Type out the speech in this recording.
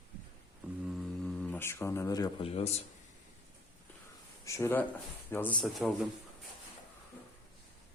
Başka neler yapacağız? Şöyle yazı seti aldım.